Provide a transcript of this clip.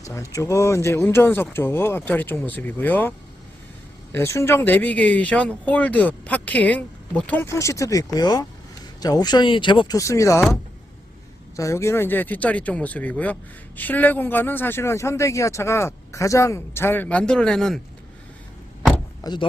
자, 이쪽은 이제 운전석 쪽 앞자리 쪽 모습이고요. 네, 순정 내비게이션, 홀드, 파킹, 뭐 통풍 시트도 있고요. 자, 옵션이 제법 좋습니다. 자, 여기는 이제 뒷자리 쪽 모습이고요. 실내 공간은 사실은 현대기아차가 가장 잘 만들어내는 아주